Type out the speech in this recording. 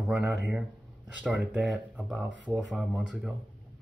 Run out here. I started that about 4 or 5 months ago.